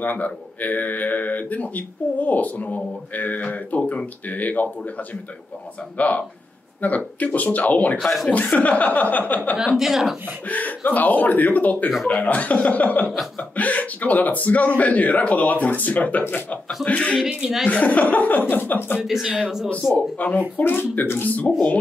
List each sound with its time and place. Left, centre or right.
0.0 s speech: left
5.9 s speech: left
8.0 s speech: centre
8.3 s speech: left
9.8 s speech: centre
10.5 s speech: left
17.3 s speech: centre
17.6 s speech: left
19.0 s speech: centre
20.2 s speech: left
20.6 s speech: left